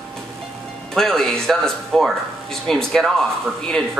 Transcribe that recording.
Clearly, he's done this before. She screams, "Get off," repeated for